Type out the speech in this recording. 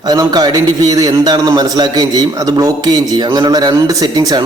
അത് നമുക്ക് ഐഡന്റിഫൈ ചെയ്ത് എന്താണെന്ന് മനസ്സിലാക്കുകയും ചെയ്യും, അത് ബ്ലോക്ക് ചെയ്യുകയും ചെയ്യും. അങ്ങനെയുള്ള രണ്ട് സെറ്റിംഗ്സ് ആണ്.